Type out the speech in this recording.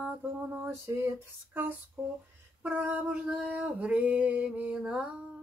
Уносит в сказку, пробуждая времена.